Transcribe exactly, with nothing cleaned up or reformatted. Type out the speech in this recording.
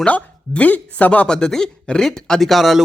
ద్వి సభా పద్ధతి, రిట్ అధికారాలు.